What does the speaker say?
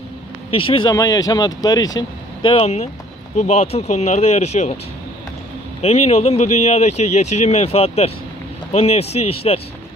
Hiçbir zaman yaşamadıkları için devamlı bu batıl konularda yarışıyorlar. Emin olun bu dünyadaki geçici menfaatler, o nefsi işler.